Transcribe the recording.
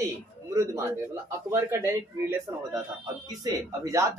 मृद मानते, मतलब अकबर का डायरेक्ट रिलेशन होता था। अब किससे? अभिजात।